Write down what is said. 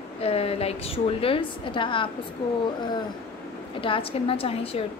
Like shoulders आप उसको attach करना चाहें शर्ट।